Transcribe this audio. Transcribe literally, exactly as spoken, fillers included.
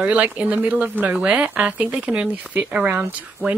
Like in the middle of nowhere, and I think they can only fit around twenty.